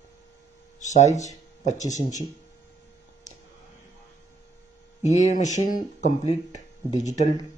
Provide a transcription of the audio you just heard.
Size 25 इंची। ये machine complete digital.